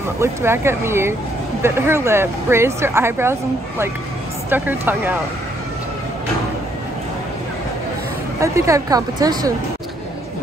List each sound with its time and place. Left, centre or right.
0.2 s speech: centre
8.4 s speech: centre